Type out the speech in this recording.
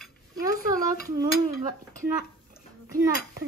He also loves to move, but cannot.